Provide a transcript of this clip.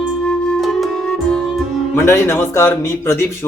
मंडळी नमस्कार, मी प्रदीप.